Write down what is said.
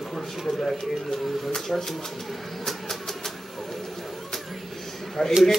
Quarter circle back in the starts. Actually,